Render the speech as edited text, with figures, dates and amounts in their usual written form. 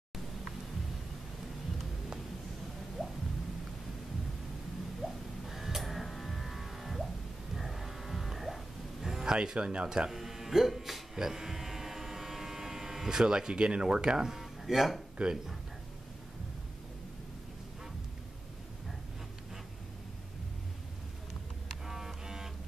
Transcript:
How are you feeling now, Tap? Good. Good. You feel like you're getting a workout? Yeah. Good.